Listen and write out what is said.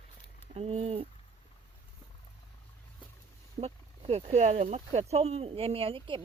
อัน มะเขือเครือหรือมะเขือส้มยายแมวนี่เก็บ